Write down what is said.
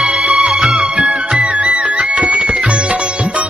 (no speech)